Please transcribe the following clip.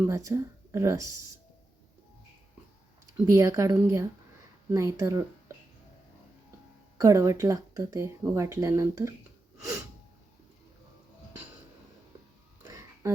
लिंबाचा रस. बिया काढून घ्या, नाहीतर कडवट लागतं ते वाटल्यानंतर.